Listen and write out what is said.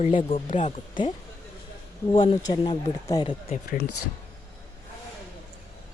ಒಳ್ಳೆ ಗೊಬ್ಬರ ಆಗುತ್ತೆ, ಹೂವನ್ನು ಚೆನ್ನಾಗಿ ಬಿಡ್ತಾ ಇರುತ್ತೆ ಫ್ರೆಂಡ್ಸ್.